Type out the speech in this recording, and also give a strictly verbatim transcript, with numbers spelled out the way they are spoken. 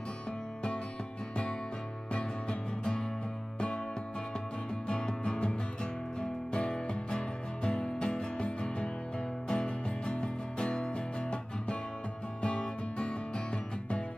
(no speech)